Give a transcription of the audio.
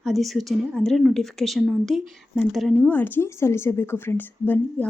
ಅಧಿಸೂಚನೆ ಅಂದರೆ ನೋಟಿಫಿಕೇಷನ್ ಹೊಂದಿ ನಂತರ ನೀವು ಅರ್ಜಿ ಸಲ್ಲಿಸಬೇಕು ಫ್ರೆಂಡ್ಸ್. ಬನ್ನಿ, ಯಾವ.